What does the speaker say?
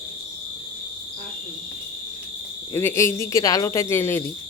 এই দিকের আলোটা জ্বেলে দিই।